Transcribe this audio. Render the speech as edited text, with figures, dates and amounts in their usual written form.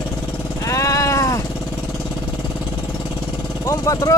Ah! Pompa terus.